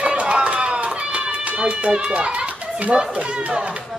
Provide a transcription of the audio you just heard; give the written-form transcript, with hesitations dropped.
入った入った。詰まってたけど。